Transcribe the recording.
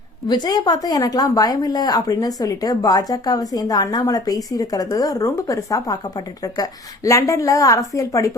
விஜயை பார்த்து எனக்கெல்லாம் பயம் இல்லை அப்படின்னு சொல்லிட்டு பாஜகவை சேர்ந்த அண்ணாமலை பேசியிருக்கிறது ரொம்ப பெருசா பார்க்கப்பட்டுட்டு இருக்கு. லண்டன்ல அரசியல் படிப்பு.